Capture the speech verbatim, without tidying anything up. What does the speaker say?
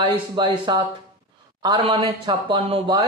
বাইশ বাই সাত, আর মানে ছাপ্পান্ন বাই।